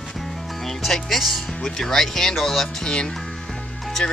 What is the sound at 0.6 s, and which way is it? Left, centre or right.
Speech, centre.